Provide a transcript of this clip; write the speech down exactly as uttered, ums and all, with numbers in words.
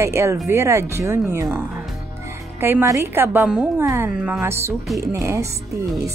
Kay Elvira Junior Kay Marika Bamungan, mga suki ni Estes.